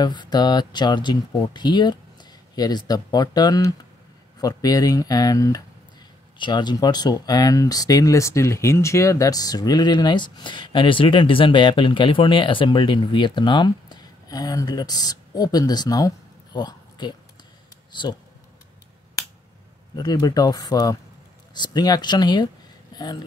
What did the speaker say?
The charging port here. Here is the button for pairing and charging part. So, and stainless steel hinge here. That's really, really nice. And it's written designed by Apple in California, assembled in Vietnam. And let's open this now. Oh, okay. So little bit of spring action here, and